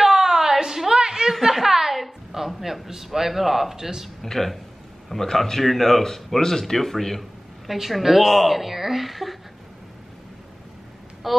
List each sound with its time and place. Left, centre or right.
0.0 s a sound: centre
1.5 s a sound: centre
2.9 s a man's voice: centre
3.7 s speech: right
4.2 s speech: centre
7.6 s a woman's voice: centre
11.2 s a woman's voice: centre